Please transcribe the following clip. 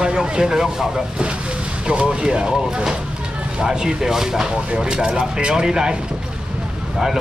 用煎的用炒的，就好食，我有说。来四条你来，五条你来，六条你来，来。